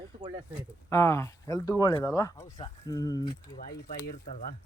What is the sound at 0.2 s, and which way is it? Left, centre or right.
Speech, right.